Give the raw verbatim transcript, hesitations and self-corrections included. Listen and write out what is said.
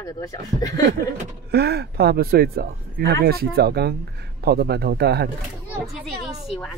个多小时。怕他们睡着，因为还没有洗澡，刚跑得满头大汗。我们其实已经洗完。